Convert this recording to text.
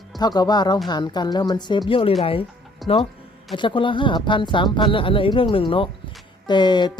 เท่ากับว่าเราหารกันแล้วมัน save เยอะเลยไดเนาะอาจจะคนละ5,000 3,000อันนั้นอีกเรื่องหนึ่งเนาะ แต่